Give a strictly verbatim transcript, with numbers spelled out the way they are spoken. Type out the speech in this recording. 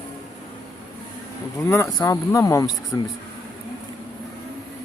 Bundan, sana bundan mı almıştık kızım biz?